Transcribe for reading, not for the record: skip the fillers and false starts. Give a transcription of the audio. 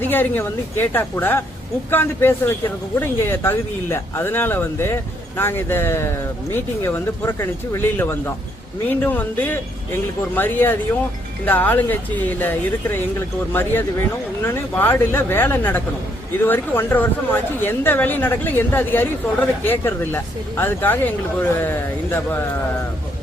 அதிகாரிங்க வந்து கேட்டா கூட உட்கார்ந்து பேச வைக்கிறதுக்கு கூட இங்க தகுதி இல்லை. அதனால வந்து நாங்க இந்த மீட்டிங்கை வந்து புறக்கணிச்சு வெளியில வந்தோம். மீண்டும் வந்து எங்களுக்கு ஒரு மரியாதையும் இந்த ஆளுங்கட்சியில இருக்கிற எங்களுக்கு ஒரு மரியாதை வேணும். இன்னொன்னு வார்டுல வேலை நடக்கணும். இது வரைக்கும் 1.5 வருஷம் ஆச்சு, எந்த வேலையும் நடக்கல, எந்த அதிகாரியும் சொல்றதை கேட்கறது இல்ல. அதுக்காக எங்களுக்கு ஒரு இந்த